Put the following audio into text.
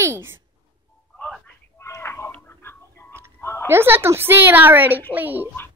Please. Just let them see it already, please.